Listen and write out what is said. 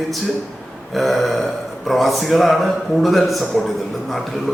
പ്രവാസികളാണ് കൂടുതൽ സപ്പോർട്ട് ചെയ്തിട്ടുള്ളത്. നാട്ടിലുള്ള.